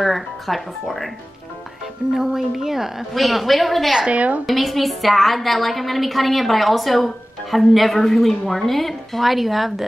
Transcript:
Cut before. I have no idea. Wait, wait over there. Stale? It makes me sad that like I'm gonna be cutting it, but I also have never really worn it. Why do you have this?